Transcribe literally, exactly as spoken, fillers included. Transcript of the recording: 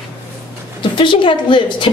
The fishing cat lives.